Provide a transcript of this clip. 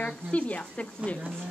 CBS 6 News.